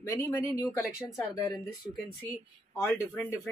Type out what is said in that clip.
Many, many new collections are there in this. You can see all different, different.